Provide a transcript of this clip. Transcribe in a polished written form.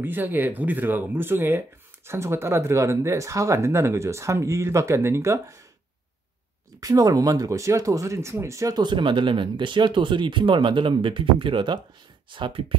미세하게 물이 들어가고 물속에 산소가 따라 들어가는데 4가 안 된다는 거죠. 3, 2, 1밖에 안 되니까 피막을 못 만들고 Cr2O3는 충분히 Cr2O3 만들려면, 그러니까 Cr2O3 피막을 만들려면 몇 ppm 필요하다? 4 ppm.